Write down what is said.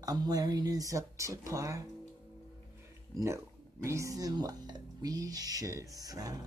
I'm wearing is up to par. No reason why we should frown.